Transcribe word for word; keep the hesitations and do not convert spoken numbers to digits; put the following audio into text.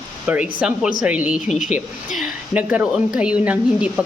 For example, sa relationship, nagkaroon kayo ng hindi pag